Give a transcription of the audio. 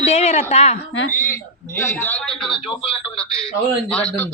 ದೇವೇರತ್ತ.